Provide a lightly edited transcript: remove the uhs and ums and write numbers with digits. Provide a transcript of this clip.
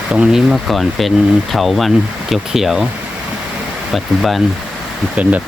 ตรงนี้เมื่อก่อนเป็นเถาวัลย์เขียวๆ ปัจจุบัน เป็นแบบ